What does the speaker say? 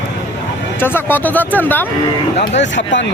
চাচা কত যাচ্ছেন দাম? দাম তাই 56।